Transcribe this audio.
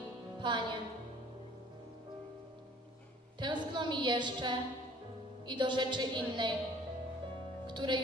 Panie. Tęskno mi jeszcze i do rzeczy innej, której